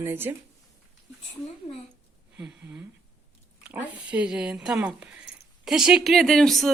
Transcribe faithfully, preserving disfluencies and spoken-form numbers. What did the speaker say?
Anneciğim. İçine mi? Hı hı. Aferin. Tamam. Teşekkür ederim Su.